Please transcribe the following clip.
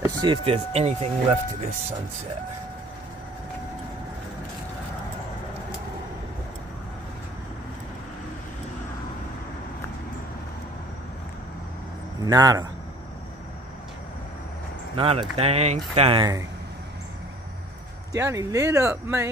Let's see if there's anything left of this sunset. Nada. Not a dang thing. Johnny lit up, man.